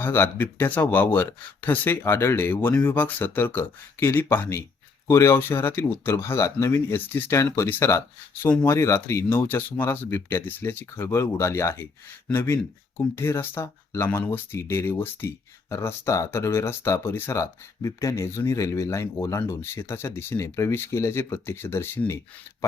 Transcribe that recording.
भागात बिबट्याचा वावर, ठसे आढळले, वनविभाग सतर्क, केली पाहणी. कोरेगाव शहरातील उत्तर भागात नवीन ST stand परिसरात सोमवारी रात्री 9च्या सुमारास बिबट्या दिसल्याची खळबळ उडाली आहे. नवीन कुमठे रस्ता, लमान वस्ती, डेरे वस्ती रस्ता, तडवळे रस्ता परिसरात बिबट्याने जुनी रेल्वे लाईन ओलांडून शेताच्या दिशेने प्रवेश केल्याचे प्रत्यक्षदर्शींनी.